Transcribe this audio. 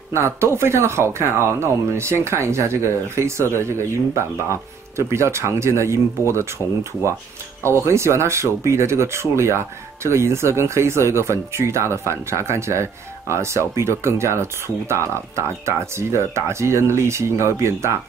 那都非常的好看啊。那我们先看一下这个黑色的这个音版吧啊，就比较常见的音波的重涂啊。我很喜欢它手臂的这个处理啊，这个银色跟黑色有一个很巨大的反差，看起来啊小臂就更加的粗大了，打击人的力气应该会变大。